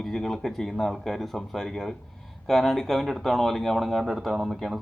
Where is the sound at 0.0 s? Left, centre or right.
Centre.